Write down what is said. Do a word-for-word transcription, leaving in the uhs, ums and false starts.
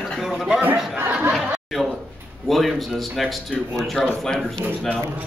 Go to the barbershop. Williams is next to where Charlie Flanders lives now.